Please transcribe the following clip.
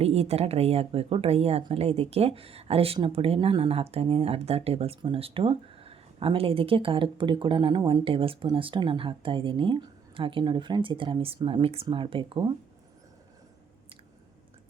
ಈ ಥರ ಡ್ರೈ ಆಗಬೇಕು. ಡ್ರೈ ಆದಮೇಲೆ ಇದಕ್ಕೆ ಅರಿಶಿನ ಪುಡಿನ ನಾನು ಹಾಕ್ತಾಯಿದ್ದೀನಿ ಅರ್ಧ ಟೇಬಲ್ ಸ್ಪೂನಷ್ಟು. ಆಮೇಲೆ ಇದಕ್ಕೆ ಖಾರದ ಪುಡಿ ಕೂಡ ನಾನು 1 ಟೇಬಲ್ ಸ್ಪೂನಷ್ಟು ನಾನು ಹಾಕ್ತಾಯಿದ್ದೀನಿ. ಹಾಗೆ ನೋಡಿ ಫ್ರೆಂಡ್ಸ್, ಈ ಥರ ಮಿಕ್ಸ್ ಮಾಡಬೇಕು.